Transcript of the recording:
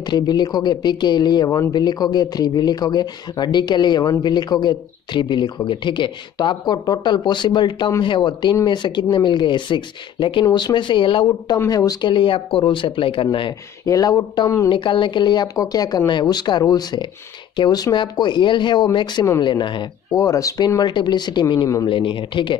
3 भी लिखोगे, पी के लिए 1 भी लिखोगे, 3 भी लिखोगे, डी के लिए 1 भी लिखोगे, 3 भी लिखोगे, ठीक है। तो आपको total possible term है वो 3 में से कितने मिल गए, 6। लेकिन उसमें से अलाउड टर्म है उसके लिए आपको रूल्स अप्लाई करना है। अलाउड टर्म निकालने के लिए आपको क्या करना है, उसका रूल्स है कि उसमें आपको एल है वो मैक्सिमम लेना है और spin multiplicity minimum लेनी है, ठीक है।